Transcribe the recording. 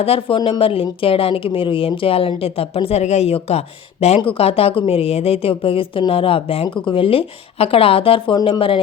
Aadhaar phone number link చేయడానికి మీరు ఏం చేయాలంటే తప్పనిసరిగా ఈ యొక్క బ్యాంకు ఖాతాకు మీరు ఏదైతే ఉపయోగిస్తున్నారో ఆ బ్యాంకుకు వెళ్ళి అక్కడ ఆధార్ ఫోన్ నెంబర్.